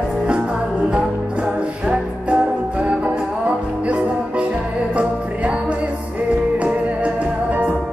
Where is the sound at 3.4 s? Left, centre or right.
Centre.